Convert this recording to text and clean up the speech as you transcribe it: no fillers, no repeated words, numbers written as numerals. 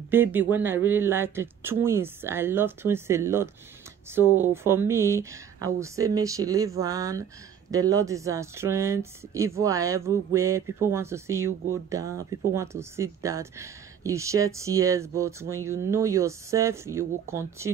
Baby, when I really like twins, I love twins a lot. So for me, I would say make she live on. The Lord is our strength. Evil are everywhere. People want to see you go down. People want to see that you shed tears, but when you know yourself, you will continue.